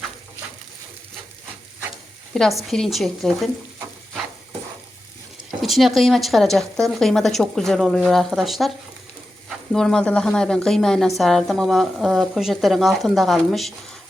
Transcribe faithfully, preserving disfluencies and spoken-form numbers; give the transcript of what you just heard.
Biraz pirinç ekledim. İçine kıyma çıkaracaktım. Kıyma da çok güzel oluyor arkadaşlar. Normalde lahanayı ben kıymayla sarardım ama e, poşetlerin altında kalmış.